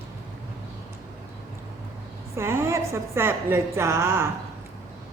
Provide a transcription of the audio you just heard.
แซ่บแซ่บๆเลยจ้า